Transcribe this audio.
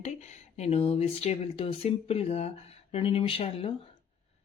అంటే నేను వెజిటేబుల్తో సింపుల్గా 2 నిమిషాల్లో.